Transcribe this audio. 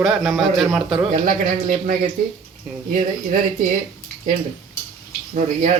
ಕೂಡ ನಮ್ಮ ಆಚಾರ ಮಾಡ್ತಾರೋ. ಎಲ್ಲ ಕಡೆ ಹಂಗೆ ಲೇಪನ ಆಗೈತಿ. ಇದೇ ರೀತಿ ಏನ್ರಿ ನೋಡ್ರಿ. ಎರಡು.